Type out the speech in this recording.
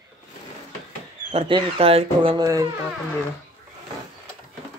Partido está ahí colgando de estaba escondido.